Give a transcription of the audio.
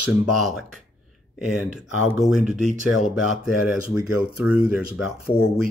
Symbolic. And I'll go into detail about that as we go through. There's about 4